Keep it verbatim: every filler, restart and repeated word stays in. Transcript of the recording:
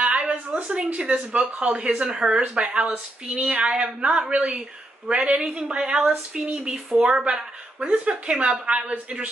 I was listening to this book called His and Hers by Alice Feeney. I have not really read anything by Alice Feeney before, but when this book came up, I was interested.